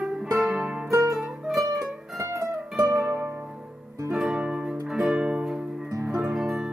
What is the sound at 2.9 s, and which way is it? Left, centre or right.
Music, centre.